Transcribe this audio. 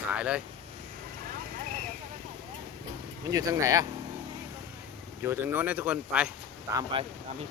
ขายเลย มันอยู่ทางไหนอะ อยู่ทางโน้นนะทุกคนไป ตามไปตามพี่